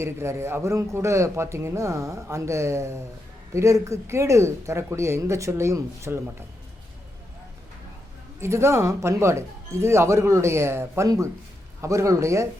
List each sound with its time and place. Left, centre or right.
0.0 s a man's voice: right
8.4 s a man's voice: right